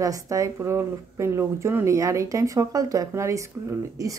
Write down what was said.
রাস্তায় পুরো লোকজনও নেই। আর এই টাইম সকাল তো, এখন আর স্কুল।